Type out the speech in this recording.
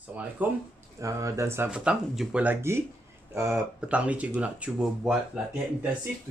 Assalamualaikum dan selamat petang. Jumpa lagi. Petang ni cikgu nak cuba buat latihan intensif.